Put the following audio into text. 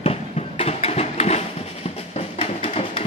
(no speech)